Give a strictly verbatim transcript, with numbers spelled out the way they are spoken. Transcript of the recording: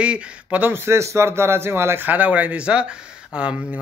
पदम श्रेष्ठ सरद्वारा चाहिँ उहाँलाई खादा उडाइँदैछ।